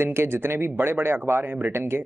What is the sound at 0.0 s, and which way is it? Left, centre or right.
Speech, right.